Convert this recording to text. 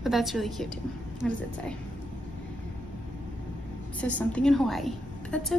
But that's really cute too. What does it say? It says something in Hawaii, but that's so